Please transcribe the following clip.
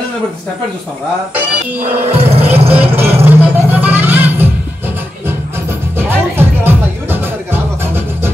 Step చూస్తాం రా.